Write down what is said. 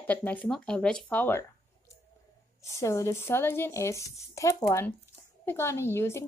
That maximum average power. So the solution is step 1, we're gonna using